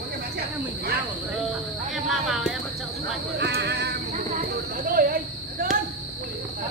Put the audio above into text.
Em lao vào em trợ giúp anh. Đôi anh. Đơn.